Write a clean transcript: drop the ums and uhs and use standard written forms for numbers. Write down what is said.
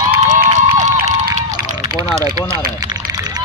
कौन आ रहा है, कौन आ रहा है?